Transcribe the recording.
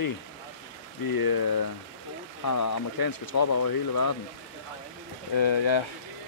Vi har amerikanske tropper over hele verden. Ja.